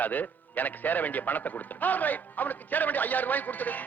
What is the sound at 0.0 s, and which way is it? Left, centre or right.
A man's voice, left.